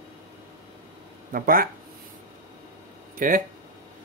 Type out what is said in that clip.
Nampak? Okey.